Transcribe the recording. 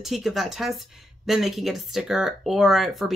Of that test, then they can get a sticker, or for